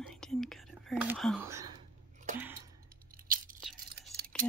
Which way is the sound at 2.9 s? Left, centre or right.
Right.